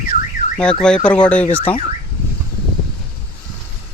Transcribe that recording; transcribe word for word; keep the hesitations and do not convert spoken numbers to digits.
Back wiper కూడా చూపిస్తాం.